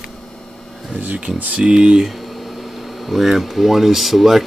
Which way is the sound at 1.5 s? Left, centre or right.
Right.